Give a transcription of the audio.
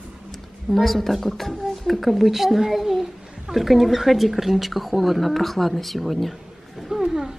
У нас вот так вот, как обычно. Только не выходи, Каролиночка, холодно, прохладно сегодня.